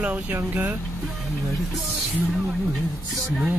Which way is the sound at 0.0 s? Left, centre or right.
Right.